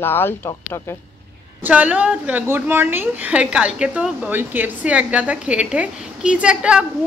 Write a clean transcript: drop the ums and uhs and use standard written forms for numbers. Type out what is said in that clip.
লাল টকটকে। চলো, good morning. কালকে তো ওই কেএফসি এক গাদা খেয়ে কি যে একটা ঘুম।